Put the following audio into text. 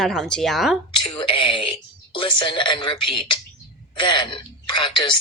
နားထောင်ကြည့်အောင်။ 2A. Listen and repeat. Then, practice.